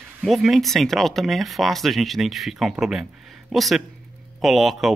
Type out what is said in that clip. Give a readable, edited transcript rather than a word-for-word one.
Movimento central também é fácil da gente identificar um problema. Você coloca o